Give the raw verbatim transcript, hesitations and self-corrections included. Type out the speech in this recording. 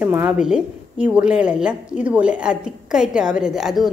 മാവിൽ ഈ ഉരുളകളെല്ലാം ഇതുപോലെ തിക്കായിട്ട് ആവരുത്. അത്.